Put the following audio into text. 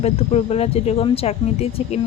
দুপুরবেলা যেরকম চাকনিতে ছেঁকে।